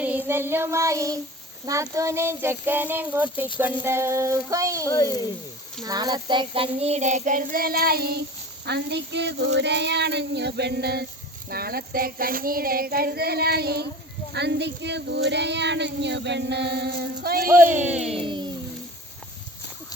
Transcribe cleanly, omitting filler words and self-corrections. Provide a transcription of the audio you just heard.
നെല്ലുമായി നാത്തൂനെയും ചെക്കനെയും കൂട്ടിക്കൊണ്ട് ഹൊയ്. നാളത്തെ കഞ്ഞിയുടെ കരുതലായി അന്തിക്ക് കൂരയണഞ്ഞു പെണ്ണ്. നാളത്തെ കഞ്ഞിയുടെ കരുതലായി അന്തിക്ക് കൂരയണഞ്ഞു പെണ്ണ്. ഹൊയ്.